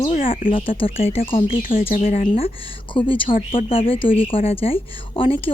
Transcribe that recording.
লতা তরকারিটা কমপ্লিট হয়ে যাবে রান্না। খুবই ঝটপটভাবে তৈরি করা যায়। অনেকে।